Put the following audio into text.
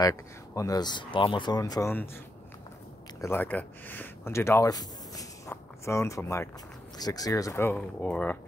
Like one of those Bomberphone phones, like a $100 phone from like 6 years ago, or